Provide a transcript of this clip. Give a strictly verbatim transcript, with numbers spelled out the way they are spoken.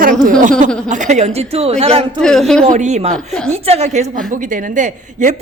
사랑투요. 아까 연지투, 사랑투, 이월이 막 이자가 계속 반복이 되는데 예쁘.